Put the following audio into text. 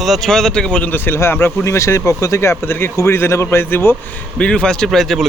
6000 টাকা পর্যন্ত সেল হয়। আমরা পূর্ণিমা শাড়ির পক্ষ থেকে আপনাদেরকে খুবই রিজনেবল প্রাইস দিব। ভিডিও ফার্স্টে প্রাইসটা বলে।